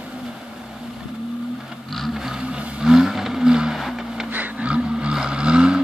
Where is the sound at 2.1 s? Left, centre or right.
Centre.